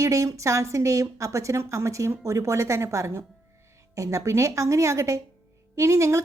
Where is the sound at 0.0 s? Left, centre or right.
Right.